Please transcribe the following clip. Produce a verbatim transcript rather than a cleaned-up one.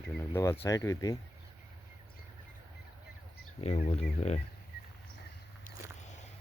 દવા છાંટવી હતી, એવું બધું છે.